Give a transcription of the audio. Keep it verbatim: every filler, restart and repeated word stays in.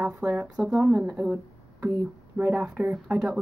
Have flare-ups of them, and it would be right after I dealt with.